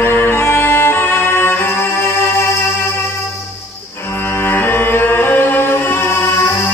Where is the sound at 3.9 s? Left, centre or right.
Left.